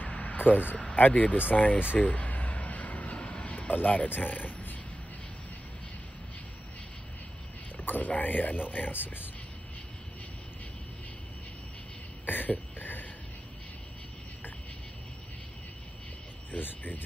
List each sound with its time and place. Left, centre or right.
0.1 s a sound: left
0.7 s speech: left
2.0 s vehicle: left
3.5 s speech: left
7.7 s speech: left
12.3 s a sound: left
16.5 s speech: left